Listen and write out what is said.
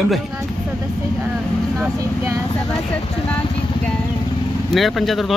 रही। सदस्य चुनाव जीत गए हैं, सभासद चुनाव जीत गए हैं। नगर पंचायत।